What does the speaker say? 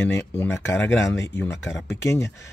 Tiene una cara grande y una cara pequeña.